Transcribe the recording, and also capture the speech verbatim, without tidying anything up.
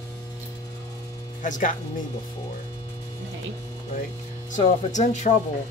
has gotten me before. Okay. Right? So if it's in trouble,